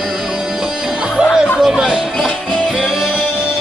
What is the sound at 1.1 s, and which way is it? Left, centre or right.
Music, centre.